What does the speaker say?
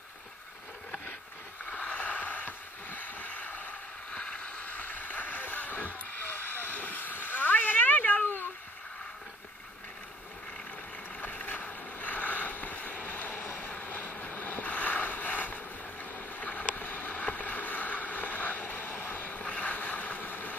No, jedeme dolů.